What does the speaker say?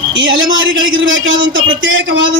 ಈ ಅಲೆಮಾರಿಗಳಿಗಿರಬೇಕಾದಂತ ಪ್ರತ್ಯೇಕವಾದ.